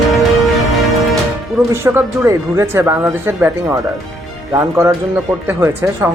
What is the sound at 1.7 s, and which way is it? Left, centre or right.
A man's voice, centre.